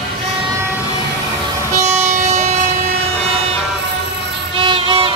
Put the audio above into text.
(no speech)